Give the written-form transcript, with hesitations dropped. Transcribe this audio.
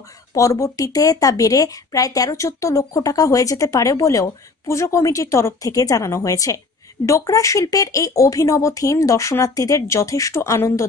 পরবর্তীতে তা বেড়ে প্রায় 13-14 লক্ষ টাকা হয়ে যেতে পারে বলেও পুজো কমিটির তরফ থেকে জানানো হয়েছে। ডোকরা শিল্পের এই অভিনব থিম দর্শনার্থীদের যথেষ্ট আনন্দ।